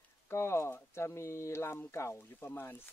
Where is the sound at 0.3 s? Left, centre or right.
Left.